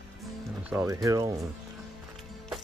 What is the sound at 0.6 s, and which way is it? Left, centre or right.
Speech, centre.